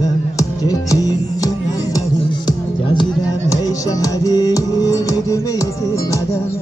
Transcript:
Getdiyim gündən bəri gəzirəm hey şəhəri, ümidimi yitirmədən.